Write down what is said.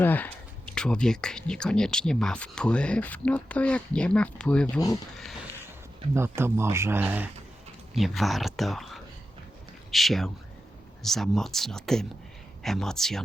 Człowiek niekoniecznie ma wpływ, no to jak nie ma wpływu, no to może nie warto się za mocno tym emocjonować.